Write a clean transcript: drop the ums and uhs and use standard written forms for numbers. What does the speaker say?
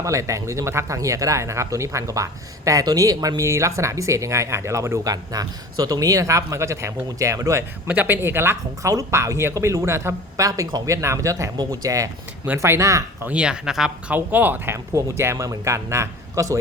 อะไรแต่งหรือจะมาทักทางเฮียก็ได้นะครับ ตัวนี้1,000กว่าบาท แต่ตัวนี้มันมีลักษณะพิเศษยังไงอ่ะเดี๋ยวเรามาดูกันนะส่วนตรงนี้นะครับมันก็จะแถมพวงกุญแจมาด้วย มันจะเป็นเอกลักษณ์ของเขาหรือเปล่าเฮียก็ไม่รู้นะถ้าเป็นของเวียดนามมันจะแถมพวงกุญแจเหมือนไฟหน้าของเฮียนะครับเขาก็แถมพวงกุญแจมาเหมือนกันนะก็สวย